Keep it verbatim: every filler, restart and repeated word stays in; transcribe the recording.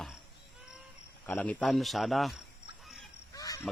Kalangitan. Sana.